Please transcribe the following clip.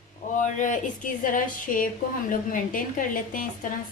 और इसकी ज़रा शेप को हम लोग मेंटेन कर लेते हैं इस तरह।